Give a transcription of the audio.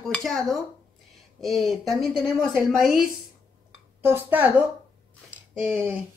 Sancochado. También tenemos el maíz tostado.